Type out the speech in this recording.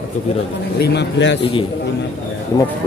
Harga piro iki? 15. Iki. 15.